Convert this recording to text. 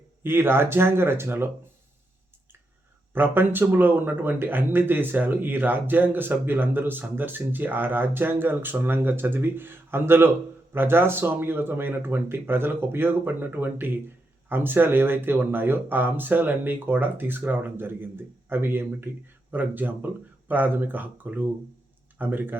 ఈ రాజ్యాంగ రచనలో ప్రపంచంలో ఉన్నటువంటి అన్ని దేశాలు ఈ రాజ్యాంగ సభ్యులందరూ సందర్శించి ఆ రాజ్యాంగాలను క్షుణ్ణంగా చదివి అందులో ప్రజాస్వామ్యయుతమైనటువంటి ప్రజలకు ఉపయోగపడినటువంటి అంశాలు ఏవైతే ఉన్నాయో ఆ అంశాలన్నీ కూడా తీసుకురావడం జరిగింది. అవి ఏమిటి? ఫర్ ఎగ్జాంపుల్, ప్రాథమిక హక్కులు అమెరికా.